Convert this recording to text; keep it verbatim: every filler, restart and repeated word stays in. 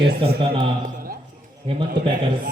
Chess करताना Hemant packers.